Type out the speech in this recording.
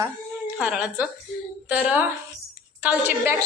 फराळाचं. तर कालची बॅग.